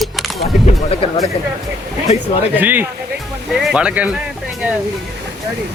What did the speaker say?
வணக்கம் வணக்கம் வணக்கம். ஜி வடக்கன்.